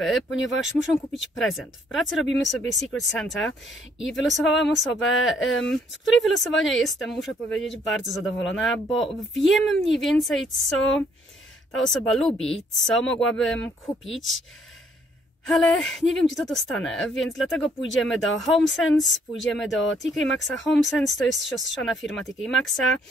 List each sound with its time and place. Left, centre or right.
0.3 s speech: left
1.3 s speech: centre
15.4 s speech: centre